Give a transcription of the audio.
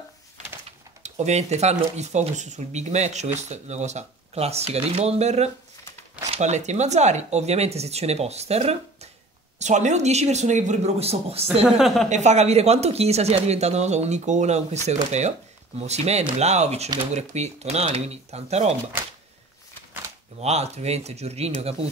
Ovviamente fanno il focus sul big match, questa è una cosa classica dei bomber. Spalletti e Mazzarri, ovviamente sezione poster. So almeno 10 persone che vorrebbero questo poster e fa capire quanto Chiesa sia diventato, non so, un'icona con questo europeo. Osimhen, Vlahovic, abbiamo pure qui Tonali, quindi tanta roba. Abbiamo altri, ovviamente, Jorginho, Caputo.